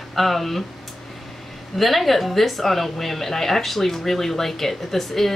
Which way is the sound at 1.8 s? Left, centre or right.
Centre.